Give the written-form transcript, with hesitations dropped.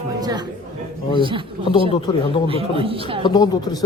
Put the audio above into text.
예. 한동훈 도토리, 한동훈 도토리, 한동훈 도토리.